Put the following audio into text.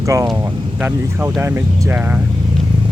ก่อนด้านนี้เข้าได้ไหมจ๊ะ